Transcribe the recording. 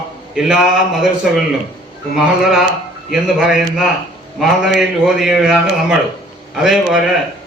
എല്ലാ മദ്രസകളിലും മഹദറ എന്ന് പറയുന്ന മഹദറയിൽ ഓതിയവരാണ് നമ്മൾ. അതേപോലെ.